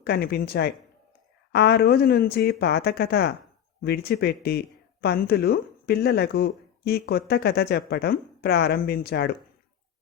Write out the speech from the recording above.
కనిపించాయి. ఆ రోజు నుంచి పాత కథ విడిచిపెట్టి పంతులు పిల్లలకు ఈ కొత్త కథ చెప్పటం ప్రారంభించాడు.